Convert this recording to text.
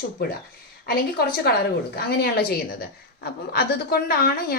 ഉപ്പിടുക, അല്ലെങ്കിൽ കുറച്ച് കളർ കൊടുക്കുക, അങ്ങനെയാണല്ലോ ചെയ്യുന്നത്. അപ്പം അതുകൊണ്ടാണ് ഞാൻ.